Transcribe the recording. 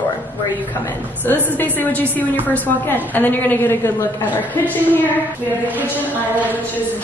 Where you come in. So this is basically what you see when you first walk in. And then you're gonna get a good look at our kitchen here. We have the kitchen island, which is